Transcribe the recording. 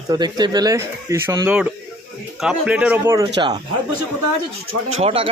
তো দেখতে পেলে কি সুন্দর কাপ প্লেটের ওপর চা। ভারতবর্ষে কোথায় আছে? 6 টাকা।